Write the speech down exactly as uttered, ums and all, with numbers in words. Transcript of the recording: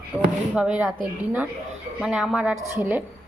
তো এইভাবে রাতের ডিনার, মানে আমার আর ছেলে।